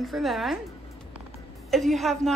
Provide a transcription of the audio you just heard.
For that. If you have not